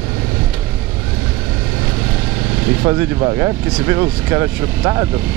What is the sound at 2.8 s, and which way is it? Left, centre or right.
Speech, centre.